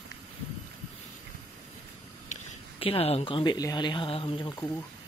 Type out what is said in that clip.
Okay lah, kau ambil leha-leha macam aku.